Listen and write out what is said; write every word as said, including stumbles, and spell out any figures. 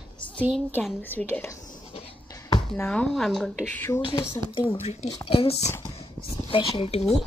Same canvas we did. Now I'm going to show you something really else special to me.